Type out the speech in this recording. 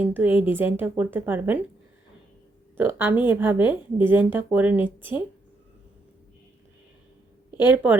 কিন্তু এই ডিজাইনটা করতে পারবেন। তো আমি এভাবে ডিজাইনটা করে নিচ্ছি। এরপরে।